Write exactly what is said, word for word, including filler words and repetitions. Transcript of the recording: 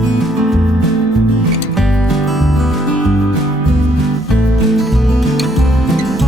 (no speech)